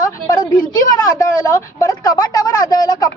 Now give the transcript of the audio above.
परत भिंतीवर आदळलं, परत कपाटावर आदळलं.